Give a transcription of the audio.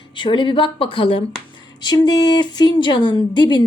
Şöyle bir bak bakalım. Şimdi fincanın dibinde.